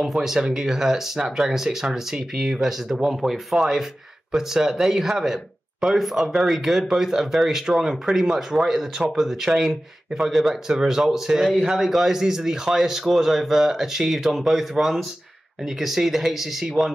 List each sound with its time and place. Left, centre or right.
0.0 s speech: centre